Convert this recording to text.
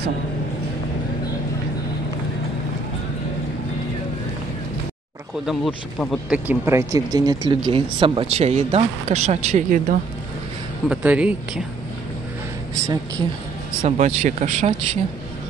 Проходом лучше по вот таким пройти, где нет людей. Собачья еда, кошачья еда, батарейки всякие, собачьи, кошачьи.